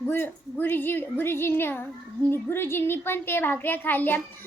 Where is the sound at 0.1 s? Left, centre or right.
Left.